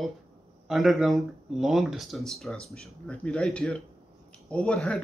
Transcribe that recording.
Of underground long distance transmission. Let me write here, overhead.